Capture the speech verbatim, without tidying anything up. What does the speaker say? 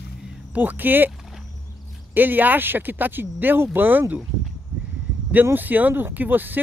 Porque ele acha que está te derrubando, denunciando que você